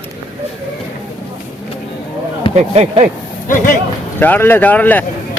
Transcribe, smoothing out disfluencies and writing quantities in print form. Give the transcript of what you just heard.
ചാടല്ലേ ചാടല്ലേ.